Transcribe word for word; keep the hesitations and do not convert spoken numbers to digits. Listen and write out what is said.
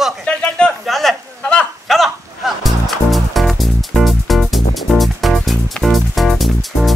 चल चल तो चल। शाबाश शाबाश।